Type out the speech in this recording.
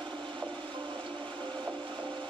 (no speech)